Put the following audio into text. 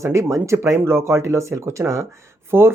అండి. మంచి ప్రైమ్ లొకాలిటీలో సేల్కి వచ్చిన 4.